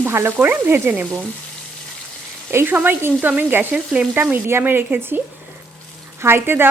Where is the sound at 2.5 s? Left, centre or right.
Right.